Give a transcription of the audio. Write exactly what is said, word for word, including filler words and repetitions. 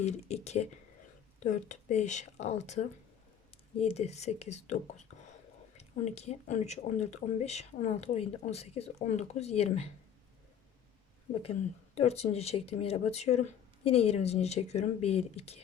bir, iki, dört, beş, altı, yedi, sekiz, dokuz, on iki, on üç, on dört, on beş, on altı, on yedi, on sekiz, on dokuz, yirmi. Bakın dört zincir çektiğim yere batıyorum. Yine yirmi zincir çekiyorum. bir, iki,